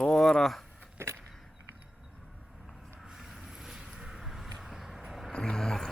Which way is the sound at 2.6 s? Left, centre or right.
Centre.